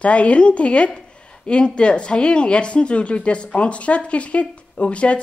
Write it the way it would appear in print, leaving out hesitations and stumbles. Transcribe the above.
За, ер нь тэгээд энд саяын ярьсан зүйлүүдээс онцлоод хэлэхэд өглөө.